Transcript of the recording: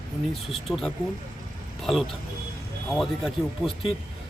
উনি সুস্থ থাকুন, ভালো থাকুন। আমাদের কাছে উপস্থিত।